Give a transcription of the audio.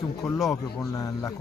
Un colloquio con la